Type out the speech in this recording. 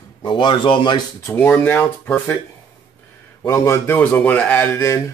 My water's all nice. It's warm now. It's perfect. What I'm going to do is I'm going to add it in.